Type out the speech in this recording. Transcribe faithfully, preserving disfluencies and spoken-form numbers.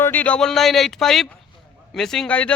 D double nine eight five machine গাড়িটা।